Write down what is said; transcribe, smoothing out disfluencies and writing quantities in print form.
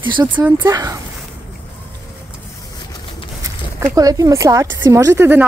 Tiše od sunca. Kako lepi maslačci, možete da